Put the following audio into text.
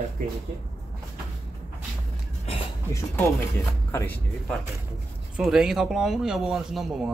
Shu polniki коричневый parket. So'ng rangi topiladimi yo bo'lgani shundan bo'lmagan?